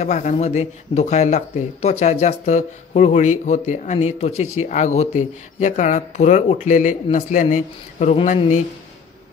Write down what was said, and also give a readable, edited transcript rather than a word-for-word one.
भागांमध्ये दुखायला लागते. त्वचा जास्त हुळहुळी होते आणि त्वचेची आग होते. या काळात पुरळ उठलेले नसल्याने रुग्णांनी.